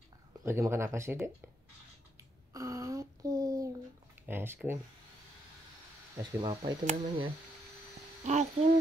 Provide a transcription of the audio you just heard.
Lagi makan apa sih, Dek? Es krim. Es krim. Es krim apa itu namanya? Es krim.